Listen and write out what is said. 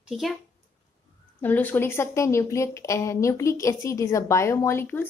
ठीक है, हम लोग इसको लिख सकते हैं nucleic acid is a biomolecule.